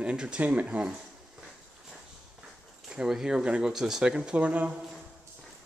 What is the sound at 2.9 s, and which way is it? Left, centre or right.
Speech, centre.